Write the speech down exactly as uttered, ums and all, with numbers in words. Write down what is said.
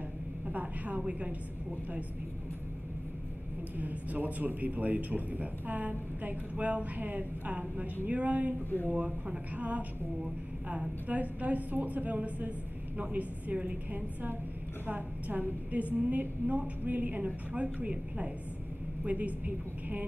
About how we're going to support those people. Thank you, Minister. So what sort of people are you talking about? Um, they could well have um, motor neurone or chronic heart or um, those, those sorts of illnesses, not necessarily cancer, but um, there's ne- not really an appropriate place where these people can.